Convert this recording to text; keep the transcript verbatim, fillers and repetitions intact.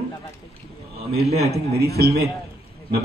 मेरे लिए I think मेरी फिल्में। मैं।